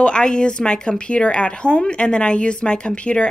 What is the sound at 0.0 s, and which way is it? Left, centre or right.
Speech, centre.